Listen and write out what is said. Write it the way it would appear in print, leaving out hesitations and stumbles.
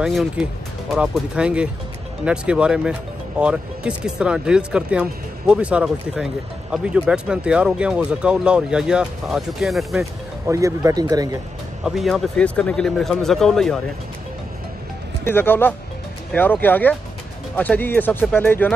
आएंगे उनकी और आपको दिखाएंगे नेट्स के बारे में और किस किस तरह ड्रिल्स करते हैं हम, वो भी सारा कुछ दिखाएंगे। अभी जो बैट्समैन तैयार हो गए हैं वो ज़काउल्लाह और याया आ चुके हैं नेट में और ये भी बैटिंग करेंगे। अभी यहाँ पे फेस करने के लिए मेरे ख्याल में ज़काउल्लाह ही आ रहे हैं। ज़काउल्लाह तैयार होके आ गया। अच्छा जी, ये सबसे पहले जो है ना।